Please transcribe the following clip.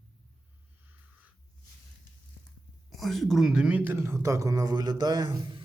Ось Грундемітель, отак вона виглядає.